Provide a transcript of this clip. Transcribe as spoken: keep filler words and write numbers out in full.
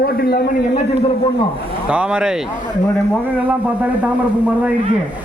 ஓட்டு இல்லாம நீங்க என்ன சின்னத்துல போடணும்? தாமரை. உங்களுடைய முகங்கள்லாம் பார்த்தாலே தாமரை பூ மாதிரி தான் இருக்கு.